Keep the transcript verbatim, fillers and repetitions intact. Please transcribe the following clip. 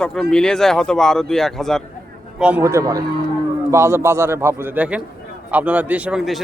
চক্র মিলিয়ে যায়, হয়তো বা আরও দুই এক হাজার কম হতে পারে বাজারে ভাব বুঝে। দেখেন আপনারা দেশ এবং দেশের।